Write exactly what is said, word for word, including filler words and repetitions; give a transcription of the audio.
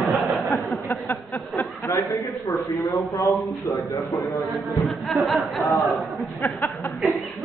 And I think it's for female problems, so I definitely not using it. Uh,